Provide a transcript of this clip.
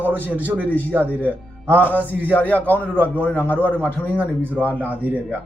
ခေါ်လို့ရှိရင်တချို့လေးတွေရှိကြသေးတယ်။ဟာစီဆရာတွေကကောင်းတယ်လို့တော့ပြောနေတာငါတို့ကဒီမှာထမင်းငတ်နေပြီဆိုတော့လာသေးတယ်ဗျ။